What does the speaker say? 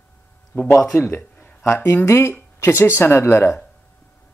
Bu batildir. Hə, indi keçək sənədlərə.